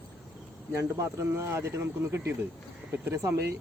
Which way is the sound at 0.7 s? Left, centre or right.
Right.